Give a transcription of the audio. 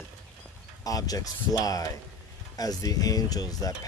Objects fly as the angels that